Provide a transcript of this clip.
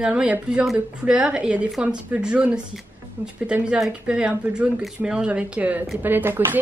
Généralement il y a plusieurs de couleurs et il y a des fois un petit peu de jaune aussi. Donc tu peux t'amuser à récupérer un peu de jaune que tu mélanges avec tes palettes à côté.